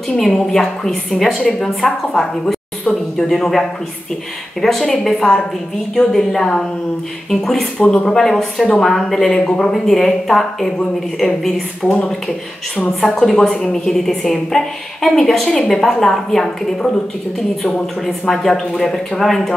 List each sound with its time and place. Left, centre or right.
0.1 s a woman's voice: centre
13.0 s a woman's voice: centre
18.0 s speech: centre